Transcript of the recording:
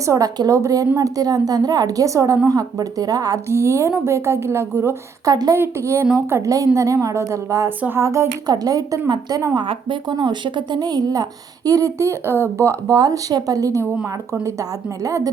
Soda ಕೆಲವೊಬ್ರು ಏನು ಮಾಡ್ತೀರಾ ಅಂತಂದರೆ ಅಡುಗೆ ಸೋಡಾನೂ ಹಾಕ್ಬಿಡ್ತೀರಾ. ಅದೇನು ಬೇಕಾಗಿಲ್ಲ ಗುರು. ಕಡಲೆ ಹಿಟ್ಟು ಏನು ಕಡಲೆಯಿಂದನೇ ಮಾಡೋದಲ್ವಾ? ಸೊ ಹಾಗಾಗಿ ಕಡಲೆ ಹಿಟ್ಟನ್ನು ಮತ್ತೆ ನಾವು ಹಾಕಬೇಕು ಅನ್ನೋ ಅವಶ್ಯಕತೆಯೇ ಇಲ್ಲ. ಈ ರೀತಿ ಬಾಲ್ ಶೇಪಲ್ಲಿ ನೀವು ಮಾಡ್ಕೊಂಡಿದ್ದಾದಮೇಲೆ ಅದನ್ನು.